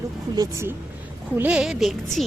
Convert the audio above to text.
খুলেছি, খুলে দেখছি।